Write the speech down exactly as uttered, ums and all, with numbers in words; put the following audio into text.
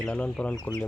লালন পালন করলে।